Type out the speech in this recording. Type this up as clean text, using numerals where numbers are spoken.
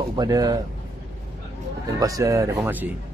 Kepada Jawatankuasa Reformasi.